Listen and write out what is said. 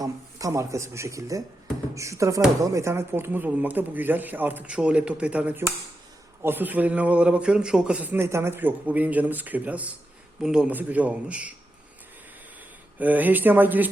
Tam arkası bu şekilde. Şu tarafına bakalım. Ethernet portumuz bulunmakta. Bu güzel. Artık çoğu laptopta Ethernet yok. Asus ve Lenovo'lara bakıyorum. Çoğu kasasında Ethernet yok. Bu benim canımı sıkıyor biraz. Bunda olması güzel olmuş. HDMI giriş.